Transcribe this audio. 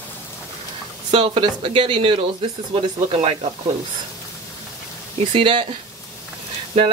So for the spaghetti noodles, this is what it's looking like up close. You see that? Now